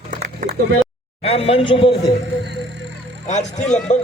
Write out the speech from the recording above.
એક તો પહેલા આ મંચ ઉપરથી આજથી લગભગ.